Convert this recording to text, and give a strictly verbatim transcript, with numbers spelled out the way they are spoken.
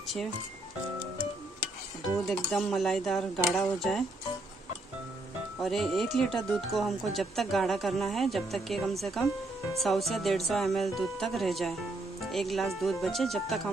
अच्छे दूध एकदम मलाईदार गाढ़ा हो जाए। और ये एक लीटर दूध को हमको जब तक गाढ़ा करना है जब तक कि कम से कम सौ से डेढ़ सौ एम एल दूध तक रह जाए, एक गिलास दूध बचे जब तक हम।